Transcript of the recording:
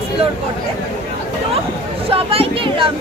Explore করতে। তো সবাইকে।